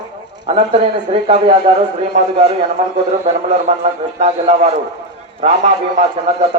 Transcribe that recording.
అనంతనేని శ్రీకావ్య గారు, శ్రీమధు గారు, యనమలకుదురు, పెనమలూరు మండలం, కృష్ణా జిల్లా వారు రామా భీమా చిన్న జత.